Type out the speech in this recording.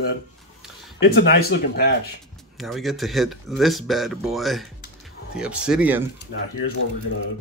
It's a nice looking patch. Now we get to hit this bad boy, the Obsidian. Now here's where we're gonna.